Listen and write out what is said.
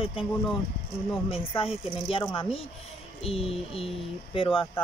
Tengo unos mensajes que me enviaron a mí, pero hasta